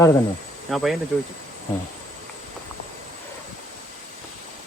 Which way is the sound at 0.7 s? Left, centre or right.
Centre.